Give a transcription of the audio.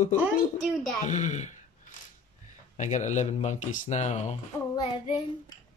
Only two, Daddy. I got 11 monkeys now. 11.